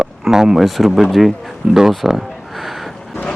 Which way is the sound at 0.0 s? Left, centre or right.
Centre.